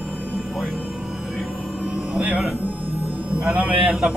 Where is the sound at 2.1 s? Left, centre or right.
Right.